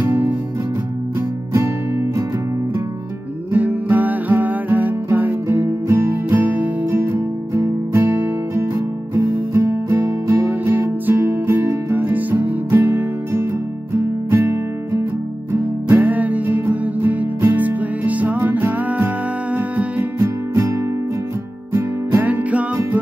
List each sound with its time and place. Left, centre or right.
0.0 s music: right
1.5 s music: right
3.5 s music: right
15.5 s music: right
20.2 s music: right
21.7 s music: right